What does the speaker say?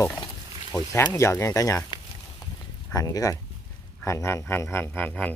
Hồi sáng giờ nghe cả nhà. Hành cái coi. Hành hành hành hành hành hành.